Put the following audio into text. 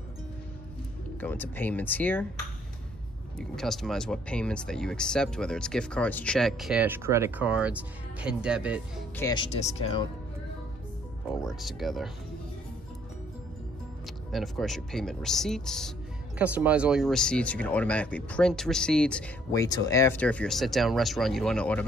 Go into payments here. You can customize what payments that you accept, whether it's gift cards, check, cash, credit cards, PIN debit, cash discount. All works together. Then, of course, your payment receipts. Customize all your receipts. You can automatically print receipts. Wait till after. If you're a sit-down restaurant, you want to automatically